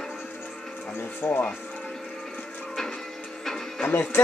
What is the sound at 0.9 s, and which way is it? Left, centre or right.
Music, left.